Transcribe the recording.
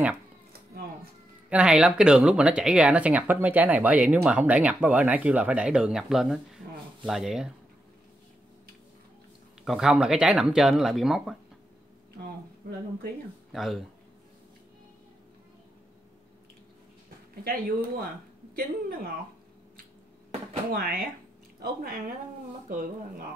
Ngập. Cái nó hay lắm, cái đường lúc mà nó chảy ra nó sẽ ngập hết mấy trái này, bởi vậy nếu mà không để ngập á, bởi nãy kêu là phải để đường ngập lên á, là vậy á. Còn không là cái trái nằm trên nó lại bị mốc á. Lên không khí à. Ừ. Cái trái này vui quá à, chín nó ngọt. Ở ngoài á, Út nó ăn nó mắc cười quá, ngọt.